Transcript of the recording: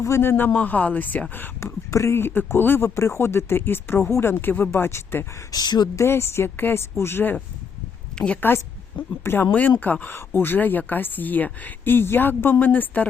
Ви не намагалися, коли ви приходите із прогулянки, ви бачите, що десь якась пляминка уже якась є. І як би ми не старалися,